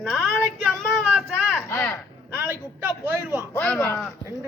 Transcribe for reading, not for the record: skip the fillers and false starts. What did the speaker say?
நாளைக்கு அம்மாவாசை, நாளைக்கு விட்டா போயிருவோம். ரெண்டு.